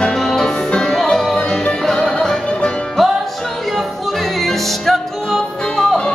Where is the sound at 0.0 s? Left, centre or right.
Centre.